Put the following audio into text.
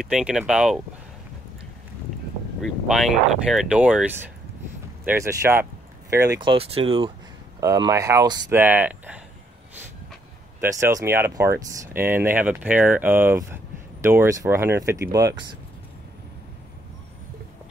Thinking about buying a pair of doors. There's a shop fairly close to my house that sells Miata parts, and they have a pair of doors for 150 bucks.